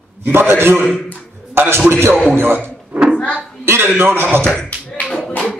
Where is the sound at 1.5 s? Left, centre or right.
Right.